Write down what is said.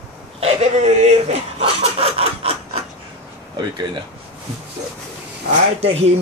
Ave kayna. Ay, te.